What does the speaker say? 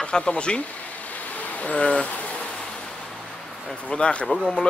We gaan het allemaal zien. En voor vandaag hebben we ook nog allemaal.